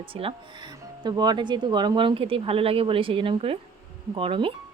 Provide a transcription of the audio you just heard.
ছিলাম। তো বড়াটা যেহেতু গরম গরম খেতেই ভালো লাগে বলে সেই জন্য আমি করে গরমই।